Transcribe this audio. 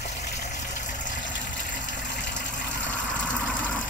(no speech)